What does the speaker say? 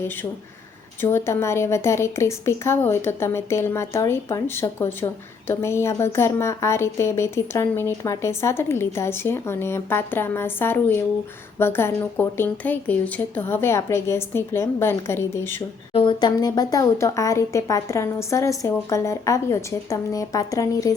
લઈશું. જો તમારે વધારે ક્રિસ્પી ખાવા હોય તો તમે તેલમાં તળી પણ શકો છો. તો મેં અહીંયા વઘારમાં આ રીતે 2થી 3 મિનિટ માટે સાતળી લીધા છે અને પાત્રામાં સારું એવું વઘારનું કોટિંગ થઈ ગયું છે. તો હવે આપણે ગેસની ફ્લેમ બંધ કરી દઈશું. તો તમને બતાવું તો આ રીતે પાત્રાનો સરસ એવો કલર આવ્યો છે. તમને પાત્રાની